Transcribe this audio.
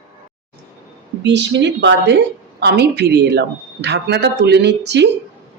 20 minute বাদে আমি ফিরে এলাম। ঢাকনাটা তুলে নিচ্ছি।